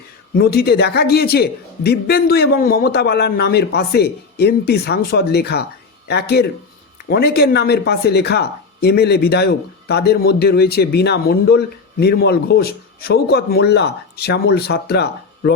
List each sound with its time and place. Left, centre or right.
0.3 s a man's voice: left